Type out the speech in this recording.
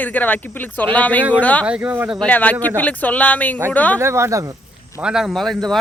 இருக்கிற வக்கிப்பிலுக்கு சொல்லாமையும் கூட பயக்கவே வேண்டாம். இல்லை, வக்கிப்பிலுக்கு சொல்லாமையும் கூட. வேண்டாங்க, வேண்டாங்க. மழை இந்த.